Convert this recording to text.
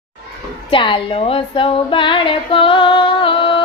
ચાલો સૌ બાળકો.